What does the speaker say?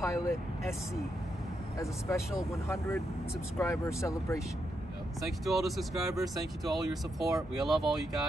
Pilot SC as a special 100 subscriber celebration. Yep. Thank you to all the subscribers. Thank you to all your support. We love all you guys.